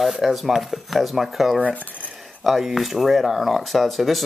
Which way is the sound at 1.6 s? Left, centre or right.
Left.